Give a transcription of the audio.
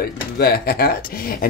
Like that. And